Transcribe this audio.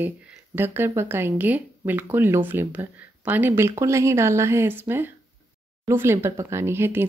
ढककर पकाएंगे बिल्कुल लो फ्लेम पर। पानी बिल्कुल नहीं डालना है इसमें। लो फ्लेम पर पकानी है 3।